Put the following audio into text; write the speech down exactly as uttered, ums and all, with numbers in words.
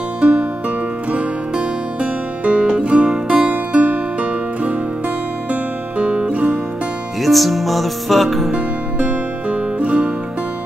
It's a motherfucker.